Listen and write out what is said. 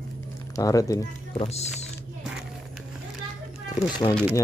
Karet ini keras. Terus selanjutnya.